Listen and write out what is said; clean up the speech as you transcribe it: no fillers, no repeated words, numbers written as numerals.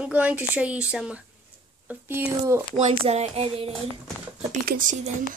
I'm going to show you a few ones that I edited. Hope you can see them.